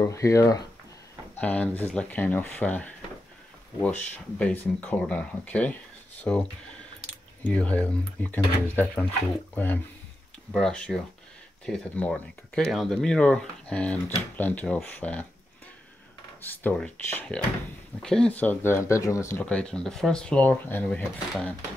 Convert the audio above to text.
Here, and this is like kind of wash basin corner. Okay, so you can use that one to brush your teeth at morning. Okay, and the mirror and plenty of storage here. Okay, so the bedroom is located on the first floor, and we have